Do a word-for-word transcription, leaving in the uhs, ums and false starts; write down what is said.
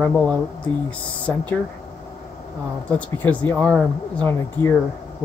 Dremel out the center. Uh, that's because the arm is on a gear.